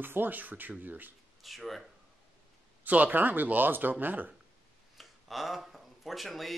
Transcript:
Force for 2 years. Sure. So apparently laws don't matter. Unfortunately,